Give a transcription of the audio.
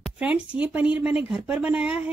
Friends, ये पनीर मैंने घर पर बनाया है।